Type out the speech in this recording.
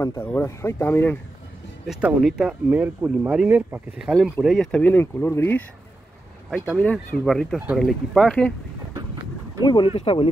Levantadoras. Ahí está, miren. Esta bonita Mercury Mariner, para que se jalen por ella. Está bien en color gris. Ahí está, miren, sus barritas para el equipaje. Muy bonita esta bonita.